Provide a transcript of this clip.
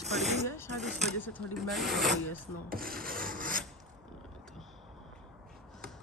पड़ गई है शायद, इस वजह से थोड़ी मेल्ट हो गई है स्नो।